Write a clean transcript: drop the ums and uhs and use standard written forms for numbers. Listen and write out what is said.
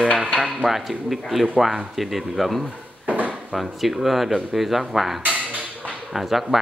Khắc ba chữ Đức Liêu Quang trên nền gấm bằng chữ được tôi rác vàng, rác bạc.